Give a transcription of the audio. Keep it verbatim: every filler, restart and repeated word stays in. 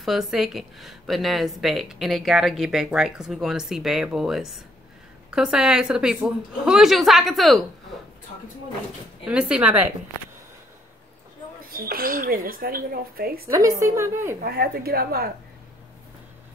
For a second, but now it's back, and it gotta get back right because we're going to see Bad Boys. Come say hey to the people. Who is you talking to? Talking to Monique. Let me see my baby. You can't even. It's not even on FaceTime. Let me see my baby. I had to get out my.